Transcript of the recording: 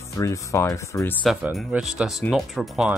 3537, which does not require